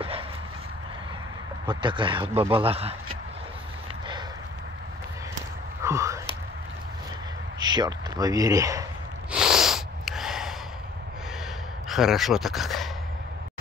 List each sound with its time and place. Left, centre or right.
1.7 s speech: right
5.9 s a sound: centre
7.6 s speech: centre
9.3 s snort: centre
11.9 s speech: centre